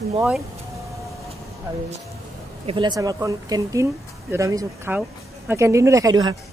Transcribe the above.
মই আৰু এইফালে আছে আমাৰ কেণ্টিন, য'ত আমি চব খাওঁ। আৰু কেণ্টিনটো দেখাই দিওঁ। হা।